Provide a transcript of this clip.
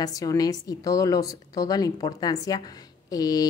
Y toda la importancia.